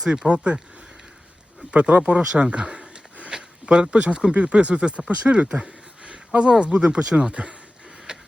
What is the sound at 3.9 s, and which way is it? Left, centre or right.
Speech, right.